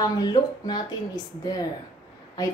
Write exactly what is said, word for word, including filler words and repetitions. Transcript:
Ang look natin is there. I